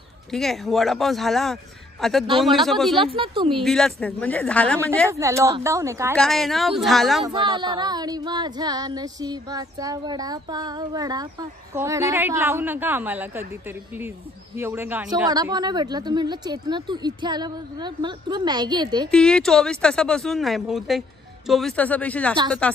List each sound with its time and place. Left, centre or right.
0.3 s speech: centre
3.0 s speech: right
3.6 s speech: centre
5.1 s female singing: centre
6.1 s speech: centre
7.2 s female singing: centre
19.0 s speech: centre